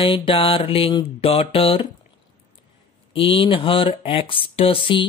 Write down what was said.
Darling daughter in her ecstasy.